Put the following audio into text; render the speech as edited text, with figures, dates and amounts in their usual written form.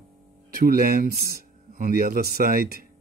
Two lamps on the other side.